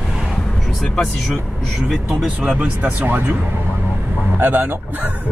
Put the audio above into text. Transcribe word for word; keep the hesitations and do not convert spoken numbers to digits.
Je sais pas si je, je vais tomber sur la bonne station radio. Ah bah non.